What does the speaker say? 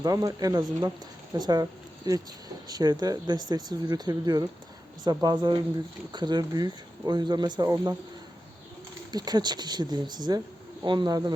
Ama en azından mesela ilk şeyde desteksiz yürütebiliyorum. Mesela bazılarının kırığı büyük. O yüzden mesela ondan birkaç kişi diyeyim size. Onlarda.